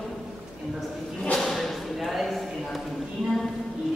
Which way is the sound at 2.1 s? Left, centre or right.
Centre.